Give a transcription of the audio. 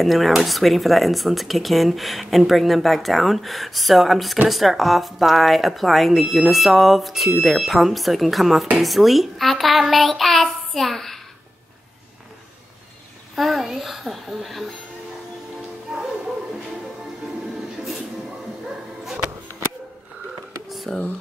And then now we're just waiting for that insulin to kick in and bring them back down. So I'm just gonna start off by applying the Unisolve to their pump so it can come off easily. I got my asa. So